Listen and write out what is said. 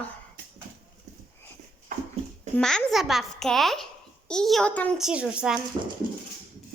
Mam zabawkę i ją tam ci rzucam.